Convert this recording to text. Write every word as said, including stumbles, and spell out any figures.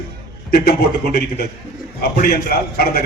திட்டம் போட்டுக் கொண்டிருக்கின்றது. அப்படி என்றால் கடந்த